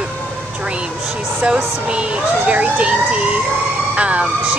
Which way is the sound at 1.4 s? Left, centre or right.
Right.